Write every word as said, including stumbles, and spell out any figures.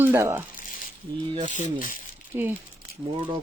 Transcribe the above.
দেওয়া। ই আছে নি? কি? মোড।